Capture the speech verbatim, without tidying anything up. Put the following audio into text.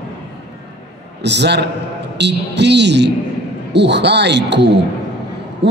Zar i ti u hajku?